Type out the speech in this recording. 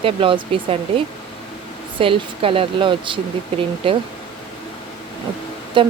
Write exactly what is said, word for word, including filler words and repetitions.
Blouse piece అండి. Self కలర్లో వచ్చింది ప్రింట్ మొత్తం.